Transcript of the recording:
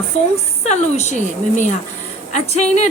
ဖုန်းဆက်လို့ရှိရင်မမေကအချိန်နဲ့။